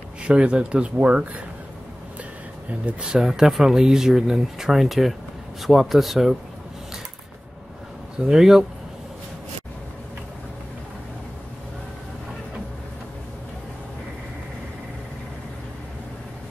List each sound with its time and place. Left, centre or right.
0.2 s speech: centre
2.9 s a man's voice: centre
8.2 s speech: centre